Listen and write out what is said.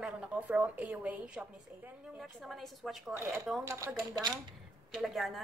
Meron ako from AUA Shop Miss A. Then yung next naman na isuswatch ko ay itong napakagandang lalagyanan.